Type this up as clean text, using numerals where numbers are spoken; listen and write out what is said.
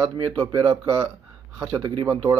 आदमी है तो फिर आपका खर्चा तकरीबन थोड़ा।